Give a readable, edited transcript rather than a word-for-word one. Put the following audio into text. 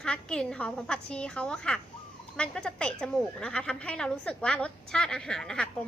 คะกลิ่นหอมของผักชีเขาอะค่ะ มันก็จะเตะจมูกนะคะทำให้เรารู้สึกว่ารสชาติอาหารนะคะกลม